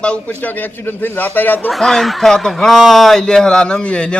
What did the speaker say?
ઉપર ક્યાંક એક્સિડન્ટ થઈને રાતા રહ્યા તો. કાંઈ થા તો ઘણા લેહરા નમીએ.